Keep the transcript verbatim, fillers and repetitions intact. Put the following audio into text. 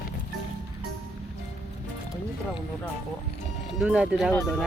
언니들하고 놀라고. 누나들하고 놀아.